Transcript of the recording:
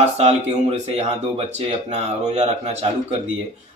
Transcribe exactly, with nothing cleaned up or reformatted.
साल की उम्र से यहाँ दो बच्चे अपना रोज़ा रखना चालू कर दिए।